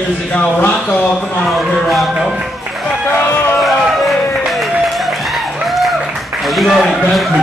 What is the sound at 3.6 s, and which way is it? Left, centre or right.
Music, centre.